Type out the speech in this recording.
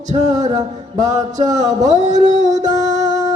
ছাড়া বাঁচা বড় দায়।